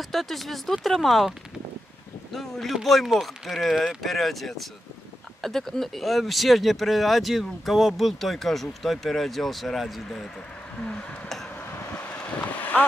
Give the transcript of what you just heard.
Хто ту звезду трымаў? Ну, любой мог переодеться. Так, ну, А все же не один, у кого был, той кожух, той переоделся ради до этого. А.